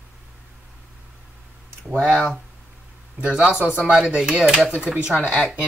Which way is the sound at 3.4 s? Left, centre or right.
Centre.